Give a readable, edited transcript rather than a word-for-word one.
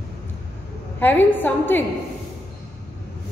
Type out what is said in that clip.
Having something.